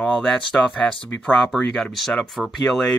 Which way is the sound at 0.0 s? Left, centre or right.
Centre.